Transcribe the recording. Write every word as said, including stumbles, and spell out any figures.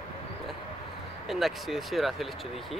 Ναι. Εντάξει, σίγουρα θέλεις και τύχη.